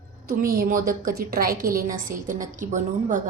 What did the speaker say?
तुम्ही हे मोदक कधी ट्राय केले नसेल तर नक्की बनवून बघा.